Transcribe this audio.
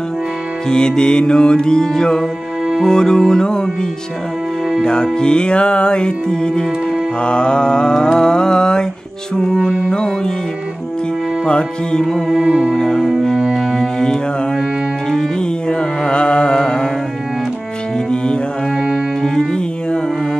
কেঁদে নদী জল করুণ বিষাদ ডাকে আয় তীরে আয়, শূন্য এ বুকে পাখি মোরা ফিরে আয় ফিরে আয় ফিরে আয় ফিরে আয়।